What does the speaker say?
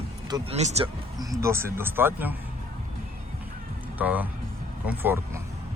Тут місця досить достатньо та комфортно.